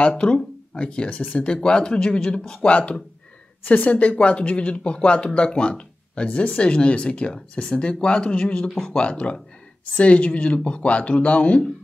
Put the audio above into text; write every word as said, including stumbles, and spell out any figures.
Aqui, ó, sessenta e quatro dividido por quatro. sessenta e quatro dividido por quatro dá quanto? Dá dezesseis, não é isso aqui, ó? sessenta e quatro dividido por quatro, ó. seis dividido por quatro dá um.